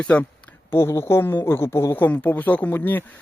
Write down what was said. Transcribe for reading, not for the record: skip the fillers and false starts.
По глухому, по високому дні.